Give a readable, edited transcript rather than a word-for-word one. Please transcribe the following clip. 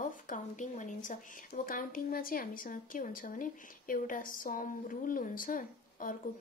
Of counting भनिन्छ। अब काउन्टिङमा चाहिँ हामीसँग के हुन्छ भने एउटा सम रुल हुन्छ, अर्को।